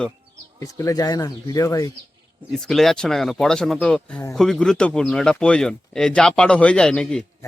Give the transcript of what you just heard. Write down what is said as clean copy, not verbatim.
স্কুলে যায় না, ভিডিও করি। স্কুলে যাচ্ছ না কেন? পড়াশোনা তো খুবই গুরুত্বপূর্ণ, এটা প্রয়োজন। এ যা পারো হয়ে যায় নাকি?